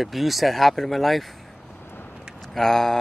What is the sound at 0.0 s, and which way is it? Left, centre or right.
Speech, centre.